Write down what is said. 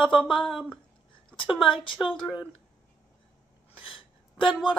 Of a mom to my children than what